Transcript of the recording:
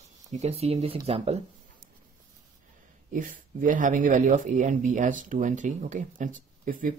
You can see in this example, if we are having the value of a and b as 2 and 3, okay, and if we